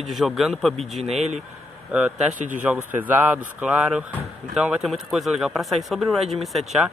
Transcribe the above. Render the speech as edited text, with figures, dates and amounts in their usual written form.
Jogando PUBG nele, teste de jogos pesados, claro. Então vai ter muita coisa legal para sair sobre o Redmi 7A.